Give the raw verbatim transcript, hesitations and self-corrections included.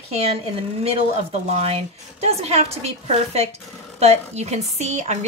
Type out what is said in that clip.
Can in the middle of the line. Doesn't have to be perfect, but you can see I'm